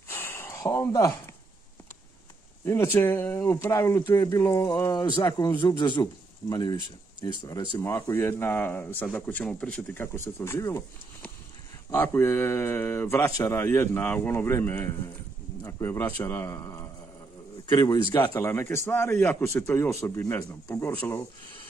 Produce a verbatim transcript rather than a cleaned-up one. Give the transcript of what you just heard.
Onda, inače, u pravilu tu je bilo zakon zub za zub, manje više. Isto, recimo, ako jedna, sad ako ćemo pričati kako se to živjelo, ako je vračara jedna u ono vrijeme, ako je vračara krivo izgatala neke stvari i ako se toj osobi, ne znam, pogoršalo.